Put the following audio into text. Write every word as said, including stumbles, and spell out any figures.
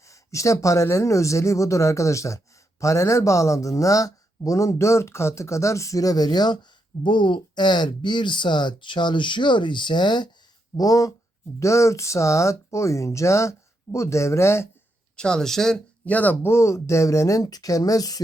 İşte paralelin özelliği budur arkadaşlar. Paralel bağlandığında bunun dört katı kadar süre veriyor. Bu eğer bir saat çalışıyor ise bu dört saat boyunca bu devre çalışır ya da bu devrenin tükenme süresi.